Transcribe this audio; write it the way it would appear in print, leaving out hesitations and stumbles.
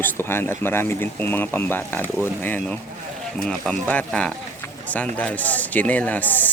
Magustuhan at marami din pong mga pambata doon. Ayan, no? Mga pambata, sandals, tsinelas.